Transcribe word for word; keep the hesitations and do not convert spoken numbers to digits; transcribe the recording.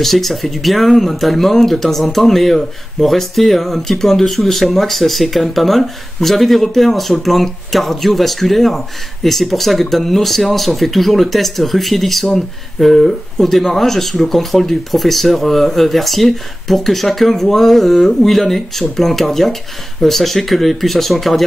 Je sais que ça fait du bien mentalement de temps en temps, mais euh, bon, rester un petit peu en dessous de son max, c'est quand même pas mal. Vous avez des repères hein, sur le plan cardiovasculaire, et c'est pour ça que dans nos séances, on fait toujours le test Ruffier-Dixon euh, au démarrage, sous le contrôle du professeur euh, Versier, pour que chacun voit euh, où il en est sur le plan cardiaque. Euh, sachez que les pulsations cardiaques